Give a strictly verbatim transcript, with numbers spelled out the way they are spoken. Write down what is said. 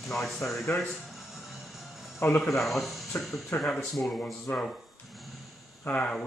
Nice, there he goes. Oh, look at that. I took, the, took out the smaller ones as well. Ah,